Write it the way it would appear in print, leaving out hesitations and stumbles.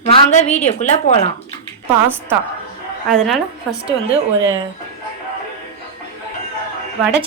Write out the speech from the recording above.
வாங்க வீடியோக்குள்ளே போகலாம். பாஸ்தா. அதனால் ஃபஸ்ட்டு வந்து ஒரு வடை.